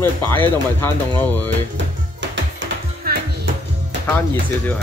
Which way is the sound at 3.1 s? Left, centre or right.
Right.